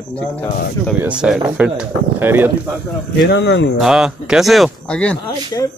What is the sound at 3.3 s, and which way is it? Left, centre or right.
Speech, left.